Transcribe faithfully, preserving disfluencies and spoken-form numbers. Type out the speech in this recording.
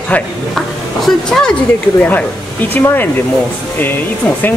はい。あ、それチャージできるやつ。はい。いちまん円でもう、えー、いつもせん。